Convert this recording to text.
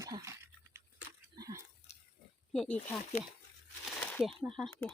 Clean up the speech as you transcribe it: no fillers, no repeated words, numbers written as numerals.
ค่ะ นะคะ เพียอีกค่ะเพีย เพียนะคะเพีย